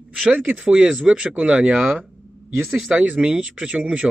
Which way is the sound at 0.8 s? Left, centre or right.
Right.